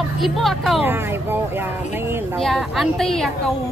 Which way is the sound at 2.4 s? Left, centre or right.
Centre.